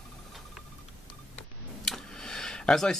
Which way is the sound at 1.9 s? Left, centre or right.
Centre.